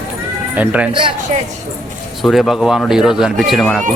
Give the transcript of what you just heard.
Entrance. సూర్య భగవానుడు ఈరోజు కనిపించింది మనకు.